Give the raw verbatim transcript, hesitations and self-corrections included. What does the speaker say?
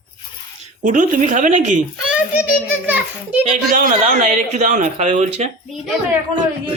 কুটু, তুমি খাবে নাকি? একটু দাও না, দাও না, এর একটু দাও না, খাবে বলছে। এ তো এখনো।